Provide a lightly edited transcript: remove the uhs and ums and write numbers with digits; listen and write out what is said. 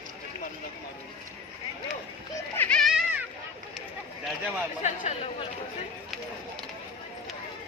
चल चल, लवकर लवकर.